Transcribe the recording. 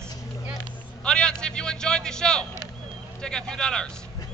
Yes. Audience, if you enjoyed the show, take a few dollars.